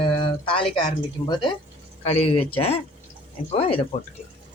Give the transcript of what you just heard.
தாளிக்க ஆரம்பிக்கும்போது கழுவி வச்சேன். இப்போது இதை போட்டுக்கலாம்.